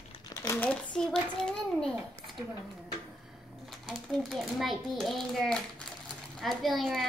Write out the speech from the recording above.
Let's see what's in the next one. I think it might be anger. I was feeling around.